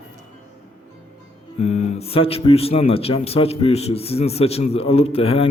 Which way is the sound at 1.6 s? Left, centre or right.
Left.